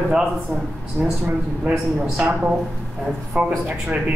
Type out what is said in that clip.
It does, it's an instrument you place in your sample, and it focuses X-ray beam.